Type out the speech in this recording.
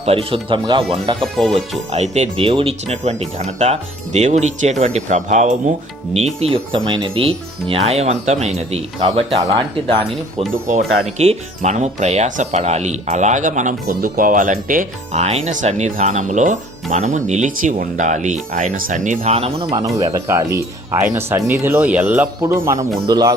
పరిశుద్ధంగా ఉండకపోవచ్చు. అయితే దేవుడిచ్చినటువంటి ఘనత, దేవుడిచ్చేటువంటి ప్రభావము నీతియుక్తమైనది, న్యాయవంతమైనది. కాబట్టి అలాంటి దానిని పొందుకోవటానికి మనము ప్రయాసపడాలి. అలాగ మనం పొందుకోవాలంటే ఆయన సన్నిధానంలో మనము నిలిచి ఉండాలి. ఆయన సన్నిధానమును మనం వెదకాలి. ఆయన సన్నిధిలో ఎల్లప్పుడూ మనం ఉండులాగా.